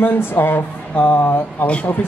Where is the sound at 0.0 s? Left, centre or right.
Left.